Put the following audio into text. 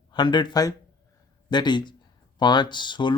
105, that is 5 16।